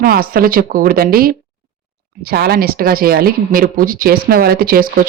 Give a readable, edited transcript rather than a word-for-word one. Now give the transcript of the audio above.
అస్సలు చెప్పుకోకూడదండి. చాలా నిష్టగా చేయాలి. మీరు పూజ చేసుకునే వాళ్ళైతే చేసుకోవచ్చు.